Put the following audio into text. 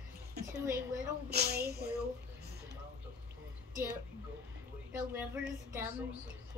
To a little boy who delivers them.